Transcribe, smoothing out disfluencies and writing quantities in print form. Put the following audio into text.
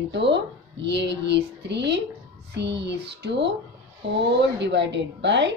Into A is 3, C is 2, whole divided by.